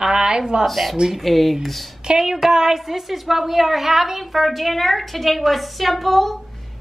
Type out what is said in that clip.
I love it. Sweet eggs. Okay, you guys, this is what we are having for dinner. Today was simple.